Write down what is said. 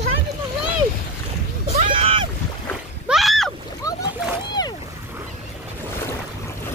Having a race! Mom! Mom! Over here!